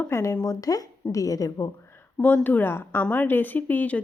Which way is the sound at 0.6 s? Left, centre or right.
Left.